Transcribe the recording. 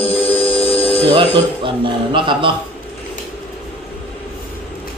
คือว่าชุดอันเนาะครับเนาะ